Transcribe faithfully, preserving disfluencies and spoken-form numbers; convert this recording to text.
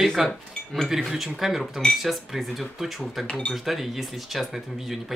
Мы переключим камеру, потому что сейчас произойдет то, чего вы так долго ждали. И если сейчас на этом видео не